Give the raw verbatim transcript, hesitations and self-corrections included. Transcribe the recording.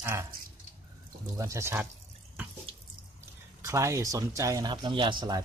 อ่ะ ดูกันชัดๆ ใครสนใจนะครับน้ำยาสลาย